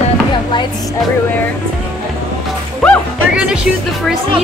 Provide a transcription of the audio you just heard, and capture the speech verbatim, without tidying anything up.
We have lights everywhere. Woo! We're gonna shoot the first scene.